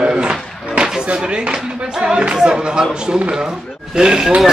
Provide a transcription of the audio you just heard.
Das ist ja der Regel viel besser. Jetzt ist aber eine halbe Stunde, ja? Stell dir vor,